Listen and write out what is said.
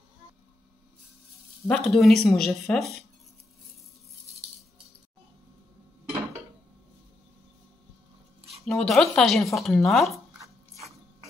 بقدونس مجفف. نوضعوا الطاجين فوق النار.